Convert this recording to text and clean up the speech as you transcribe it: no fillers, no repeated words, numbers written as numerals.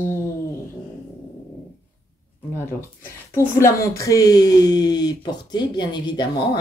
Alors, pour vous la montrer portée, bien évidemment.